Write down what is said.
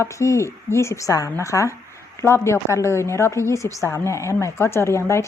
ที่ 23 นะคะ รอบเดียวกันเลยในรอบที่ 23 เนี่ยแอนใหม่ก็จะเรียงได้